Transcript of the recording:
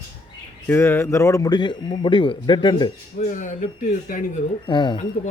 இது இந்த ரோடு முடிவு, dead end. Left turning வரும். அங்கே.